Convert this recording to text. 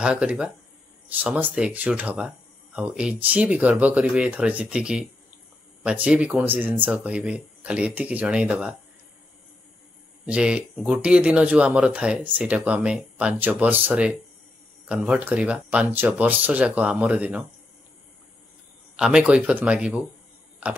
କରିବା, ସମସ୍ତେ ଏକଜୁଟ ହବା। ଆଉ ଏଇ ଯିଏ ବି ଗର୍ବ କରିବେ ଏଥର ଜିତିକି ବା ଯିଏ ବି କୌଣସି ଜିନିଷ କହିବେ, ଖାଲି ଏତିକି ଜଣେଇଦେବା ଯେ ଗୋଟିଏ ଦିନ ଯେଉଁ ଆମର ଥାଏ, ସେଇଟାକୁ ଆମେ 5 ବର୍ଷରେ କନଭର୍ଟ କରିବା। 5 ବର୍ଷ ଯାକ ଆମର ଦିନ, ଆମେ କୈଫିୟତ ମାଗିବୁ।